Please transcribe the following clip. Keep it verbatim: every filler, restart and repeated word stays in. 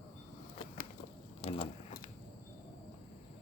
เห็นมัน